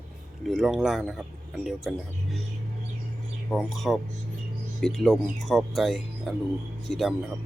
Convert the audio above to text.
หรือร่องล่างนะครับ อันเดียวกันนะครับ พร้อมครอบ ปิดลมครอบไกอลูสีดำนะครับ